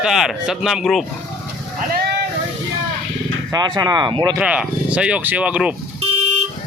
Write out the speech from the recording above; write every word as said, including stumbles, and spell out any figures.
Star સતનામ group, સાસણા મોરથળા સહયોગ સેવા group.